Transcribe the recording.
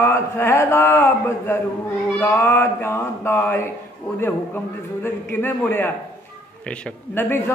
سیلاب ضرور آ جاندا اے۔ اوہدے حکم تے سورج کیویں مڑیا؟ بے شک۔ نبی۔